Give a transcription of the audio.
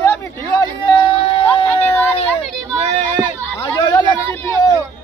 है, मीठी वाली है। आ जाओ, लस्सी पियो।